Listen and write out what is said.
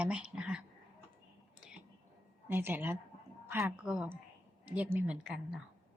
ไหมนะคะ ในแต่ละภาคก็ เรียกไม่เหมือนกันเนาะ